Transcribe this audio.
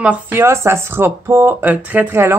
Morphia, ça sera pas très très long.